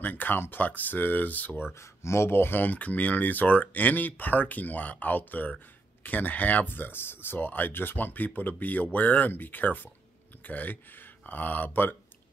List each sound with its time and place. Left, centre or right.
0.0 s speech: left
1.7 s speech: left